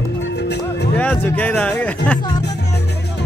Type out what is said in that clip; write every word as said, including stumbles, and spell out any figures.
क्या झुक्याइरहेको क्या।